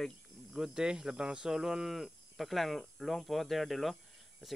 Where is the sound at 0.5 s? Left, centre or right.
Centre.